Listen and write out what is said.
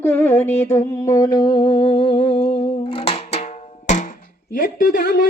కోని దుమ్మును ఎత్తుదాము.